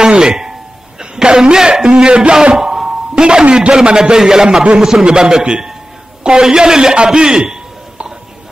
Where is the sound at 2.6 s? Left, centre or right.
Centre.